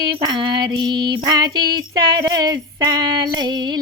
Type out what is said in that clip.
भारी, भाजीचा रस्सा लय.